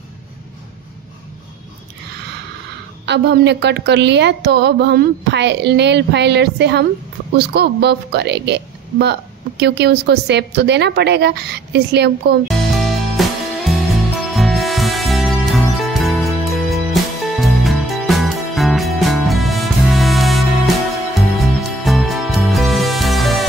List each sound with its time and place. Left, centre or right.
3.1 s a woman's voice: right
12.4 s music: centre